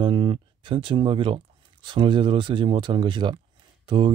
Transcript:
편측마비로 손을 제대로 쓰지 못하는 것이다. 더욱.